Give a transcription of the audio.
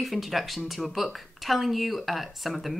Brief introduction to a book, telling you some of the